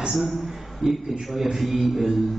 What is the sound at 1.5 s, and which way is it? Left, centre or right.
Speech, right.